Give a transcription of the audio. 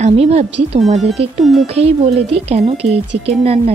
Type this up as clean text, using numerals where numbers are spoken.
আমি ভাবছি তোমাদেরকে একটু মুখেই বলে দিই, কেন কি এই চিকেন রান্না।